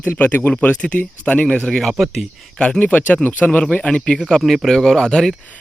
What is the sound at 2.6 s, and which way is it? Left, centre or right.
Speech, left.